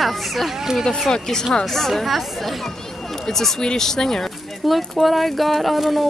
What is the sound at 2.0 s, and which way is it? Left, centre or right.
Speech, centre.